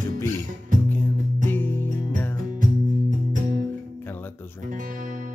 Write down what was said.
To B. Who can it be now? Kind of let those ring.